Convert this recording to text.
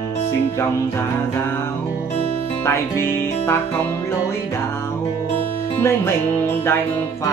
Sinh trong gia giáo, tại vì ta không lối đạo nên mình đành phải.